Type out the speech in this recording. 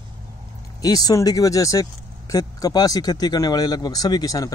इस सुंडी की वजह से कपास की खेती करने वाले लगभग सभी किसान।